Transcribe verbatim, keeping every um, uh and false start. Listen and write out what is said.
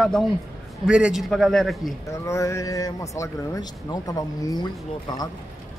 Dá um, um veredito pra galera aqui. Ela é uma sala grande, não estava muito lotado.